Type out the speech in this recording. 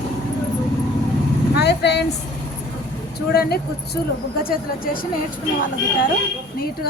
Hi friends, చూడండి కుచ్చులు బుగ్గ చేతులు వచ్చేసి నేర్చుకునే వాళ్ళు కుట్టారు నీట్గా.